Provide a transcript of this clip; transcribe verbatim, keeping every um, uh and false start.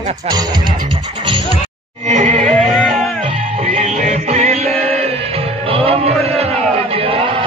पीले पीले।